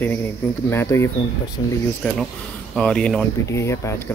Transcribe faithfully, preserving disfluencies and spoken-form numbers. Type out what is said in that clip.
नहीं, क्योंकि मैं तो ये phone personally use कर रहा हूँ और ये non P T A है, पैच।